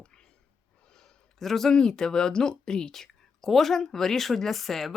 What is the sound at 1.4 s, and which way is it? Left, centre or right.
Speech, centre.